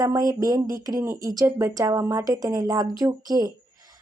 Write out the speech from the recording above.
સમયે બેન દીકરીની ઇજ્જત બચાવવા માટે તેને લાગ્યું કે.